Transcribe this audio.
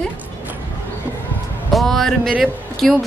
और मेरे क्यों।